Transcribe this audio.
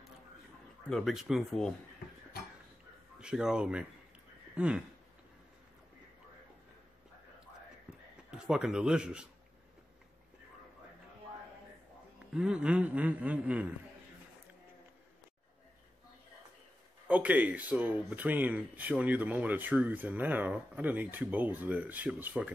Got a big spoonful. Shit got all over me. Mmm. It's fucking delicious. Okay, so between showing you the moment of truth and now, I done eat 2 bowls of that. Shit was fucking